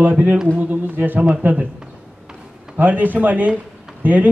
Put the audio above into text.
Olabilir umudumuz yaşamaktadır. Kardeşim Ali, devrim